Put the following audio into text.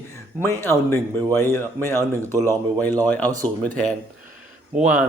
ไม่เอาหนึ่งไปไว้ ไม่เอาหนึ่งตัวรองไปไว้ร้อยเอาศูนย์ไปแทน เมื่อวาน